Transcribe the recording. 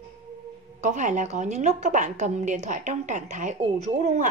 Có phải là có những lúc các bạn cầm điện thoại trong trạng thái ủ rũ đúng không ạ?